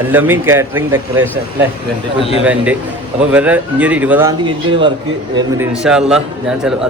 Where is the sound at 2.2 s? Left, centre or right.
Left.